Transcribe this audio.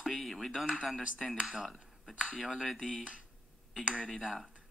We don't understand it all, but she already figured it out.